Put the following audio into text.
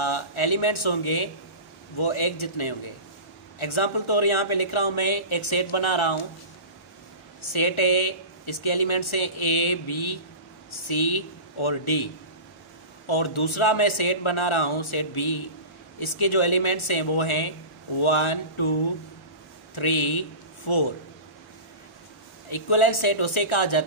Elements होंगे वो एक जितने होंगे। एग्जाम्पल तौर यहाँ पे लिख रहा हूँ, मैं एक सेट बना रहा हूँ, सेट ए, इसके एलिमेंट्स हैं ए, बी, सी और डी। और दूसरा मैं सेट बना रहा हूँ सेट बी, इसके जो एलिमेंट्स हैं वो हैं 1, 2, 3, 4। इक्विवेलेंट सेट उसे कहा जाता।